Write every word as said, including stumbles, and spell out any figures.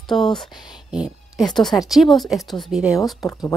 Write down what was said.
Estos, eh, estos archivos, estos videos, porque bueno,